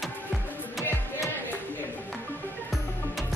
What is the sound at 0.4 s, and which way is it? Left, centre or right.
Music, left.